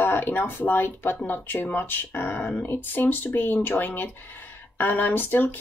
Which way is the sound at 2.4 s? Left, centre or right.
Left.